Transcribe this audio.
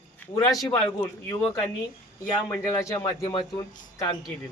उराशी बाळगून युवकांनी या मंडळाच्या माध्यमातून काम केलेलं.